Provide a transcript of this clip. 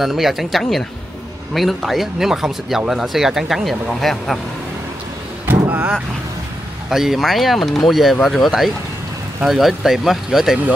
Nên nó mới ra trắng trắng vậy nè. Mấy cái nước tẩy á, nếu mà không xịt dầu lên nó sẽ ra trắng trắng vậy bà con thấy không? Đó. Tại vì máy á, mình mua về và rửa tẩy, gửi tiệm á, gửi tiệm rửa.